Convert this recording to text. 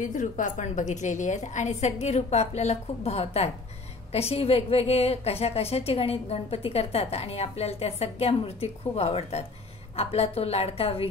विविध रूपं आपण बघितलेली आहेत आणि सगळी रूपं आपल्याला खूप भावतात. कशी वेगवेगळे कशा कशाचे गणपती करतात आणि आपल्याला त्या सगळ्या मूर्ती खूप आवडतात. आपला तो लाडका.